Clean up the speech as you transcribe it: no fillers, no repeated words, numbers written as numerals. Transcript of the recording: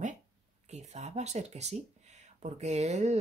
Quizás va a ser que sí, porque él